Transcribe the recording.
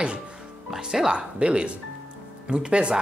Mas sei lá, beleza. Muito pesado.